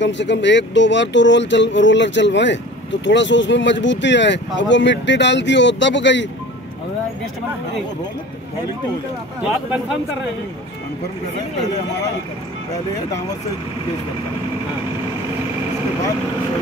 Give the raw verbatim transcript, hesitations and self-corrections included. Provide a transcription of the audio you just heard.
कम से कम एक दो बार तो रोल चल रोलर चलवाएं तो थोड़ा सा उसमें मजबूती आए। अब वो मिट्टी डाल दी वो दब गई। तो आप कंफर्म कर रहे हैं? कंफर्म कर रहे हैं। पहले हमारा पहले है डामर से बेस बनता है, उसके बाद।